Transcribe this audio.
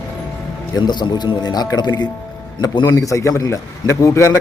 എന്താ സംഭവിച്ചെന്ന് പറഞ്ഞാൽ ആ കിടപ്പ് എനിക്ക്, എന്റെ പൊന്നു എനിക്ക് സഹിക്കാൻ പറ്റില്ല. എന്റെ കൂട്ടുകാരന്റെ.